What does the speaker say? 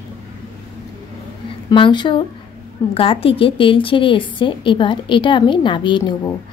মাংস গা থেকে তেল ছেড়ে এসছে, এবার এটা আমি নামিয়ে নেব।